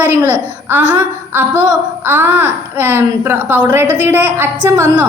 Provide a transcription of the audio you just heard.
കാര്യങ്ങൾ. ആഹാ, അപ്പോൾ ആ പൗഡറേട്ടത്തിയുടെ അച്ഛൻ വന്നോ?